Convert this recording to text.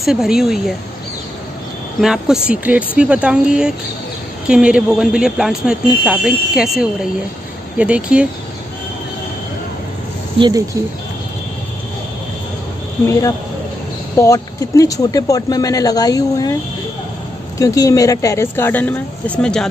से भरी हुई है। मैं आपको सीक्रेट्स भी बताऊंगी एक, कि मेरे बोगनविलिया प्लांट्स में इतनी फ्लावरिंग कैसे हो रही है। ये देखिए, ये देखिए मेरा पॉट कितने छोटे पॉट में मैंने लगाई हुए हैं, क्योंकि ये मेरा टेरेस गार्डन में, इसमें ज़्यादा।